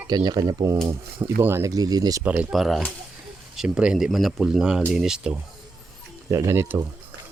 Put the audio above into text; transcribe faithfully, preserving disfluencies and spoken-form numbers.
Kanya-kanya pong iba nga naglilinis pa rin para siyempre hindi man na full na linis to. Kaya ganito.